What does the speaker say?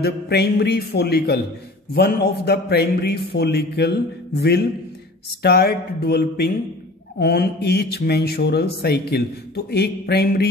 The primary follicle, one of the primary follicle will start developing on each menstrual cycle. तो एक primary